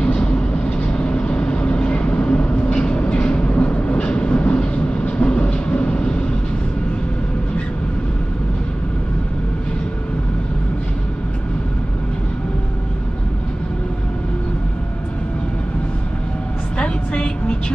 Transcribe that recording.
Станция.